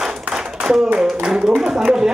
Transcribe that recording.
So எனக்கு ரொம்ப சந்தோஷம்.